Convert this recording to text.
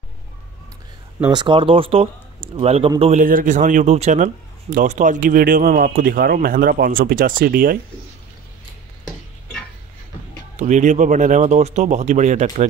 नमस्कार दोस्तों, welcome to villager Kisan YouTube channel. दोस्तों आज की वीडियो में मैं आपको दिखा रहा हूँ महिंद्रा 585 DI। तो वीडियो पर बने रहना दोस्तों, बहुत ही बढ़िया ट्रैक्टर है।